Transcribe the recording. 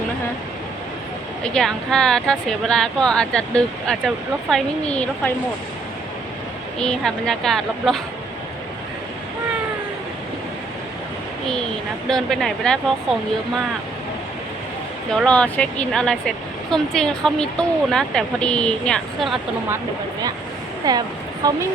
นะคะ อีกอย่างถ้าเสียเวลาก็อาจจะดึกอาจจะรถไฟไม่มีรถไฟหมด นี่ค่ะบรรยากาศรอบๆ นี่นะเดินไปไหนไม่ได้เพราะของเยอะมาก เดี๋ยวรอเช็คอินอะไรเสร็จความจริงเขามีตู้นะ แต่พอดีเนี่ยเครื่องอัตโนมัติเดี๋ยวแบบเนี้ย แต่เขาไม่